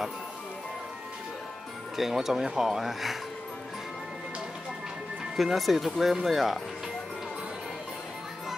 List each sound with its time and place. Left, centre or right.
2.0 s speech: centre
5.3 s speech: centre